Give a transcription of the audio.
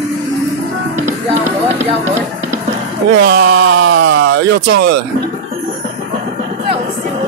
哇，又中了！